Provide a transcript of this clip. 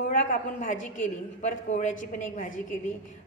कोहळा कापून भाजी केली, परत कोहळ्याची पण एक भाजी केली.